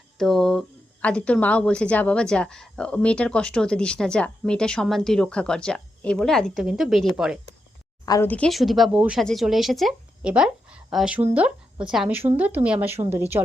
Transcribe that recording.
তো আদিত্যর মাও বলছে, যা বাবা যা, মেয়েটার কষ্ট হতে দিস না, যা, মেয়েটার সম্মান তুই রক্ষা কর, যা। এই বলে আদিত্য কিন্তু বেরিয়ে পড়ে। আর ওদিকে সুদীপা বউ সাজে চলে এসেছে। এবার সুন্দর বলছে, আমি সুন্দর, তুমি আমার সুন্দরী, চলো।